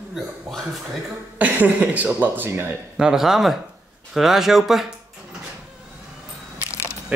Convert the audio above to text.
Ja, mag ik even kijken? Ik zal het laten zien aan je. Nou, daar gaan we. Garage open.